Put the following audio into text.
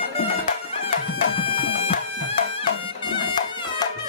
(no speech)